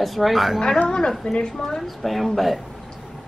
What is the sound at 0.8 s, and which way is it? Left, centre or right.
Speech, centre.